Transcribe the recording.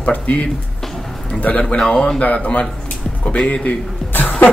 Compartir, entablar buena onda, tomar copete.